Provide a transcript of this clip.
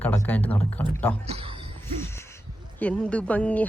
കടക്കാനായിട്ട് നടക്കുകയാണ് കേട്ടോ. എന്ത് ഭംഗി.